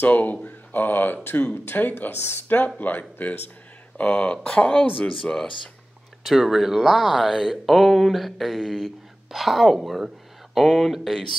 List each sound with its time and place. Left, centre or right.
0.1 s a sound: left
0.7 s speech: left
4.0 s speech: left
5.2 s speech: left
6.2 s speech: centre
6.8 s speech: centre